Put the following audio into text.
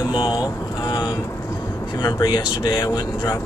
The mall. If you remember yesterday, I went and dropped